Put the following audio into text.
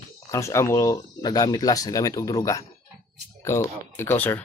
Kanus-a mo nagamit last, nagamit og droga? Ikaw, sir.